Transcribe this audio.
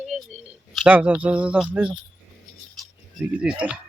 যাও যাও যাও যাও, যাও, যাও। 2 কেজি।